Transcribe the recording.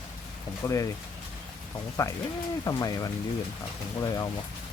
ผมก็เลย สงสัยเอ๊ะทำไมมันยืดครับ ผมก็เลยเอามา